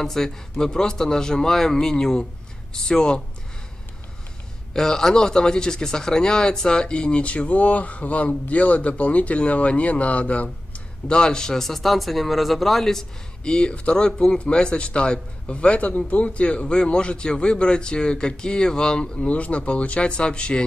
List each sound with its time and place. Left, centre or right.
0.0 s a man's voice: centre
4.7 s speech: centre; by 10.5 s left
11.1 s a man's voice: centre
13.4 s speech: centre
19.2 s speech: left